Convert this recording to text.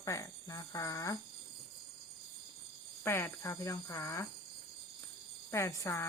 8นะคะ8ค่ะพี่น้องคะ83